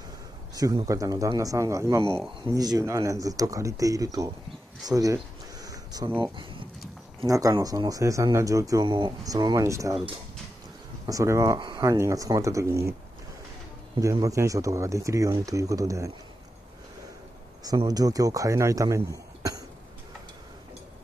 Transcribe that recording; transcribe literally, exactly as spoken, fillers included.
主婦の方の旦那さんが今も二十何年ずっと借りていると。それでその中のその凄惨な状況もそのままにしてあると。それは犯人が捕まった時に現場検証とかができるようにということで、その状況を変えないために。